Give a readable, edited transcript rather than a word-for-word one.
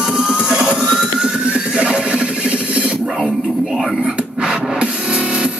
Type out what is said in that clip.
Round one.